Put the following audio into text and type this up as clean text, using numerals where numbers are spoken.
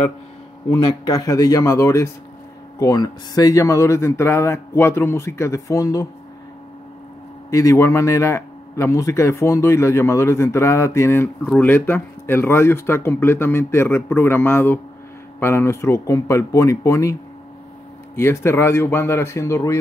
Una caja de llamadores con 6 llamadores de entrada, 4 músicas de fondo, y de igual manera la música de fondo y los llamadores de entrada tienen ruleta. El radio está completamente reprogramado para nuestro compa el Pony Pony, y este radio va a andar haciendo ruido.